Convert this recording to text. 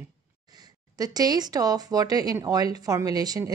The taste of water in oil formulation